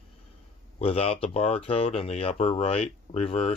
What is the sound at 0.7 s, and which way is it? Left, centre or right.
Speech, left.